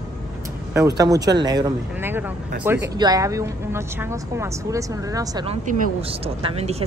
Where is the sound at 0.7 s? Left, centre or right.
Centre.